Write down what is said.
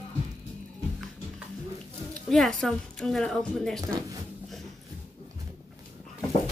Yeah, so I'm gonna open their stuff.